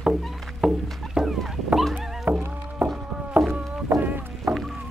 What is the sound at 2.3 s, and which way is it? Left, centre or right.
Music, right.